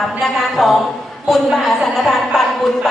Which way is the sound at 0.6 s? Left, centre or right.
Centre.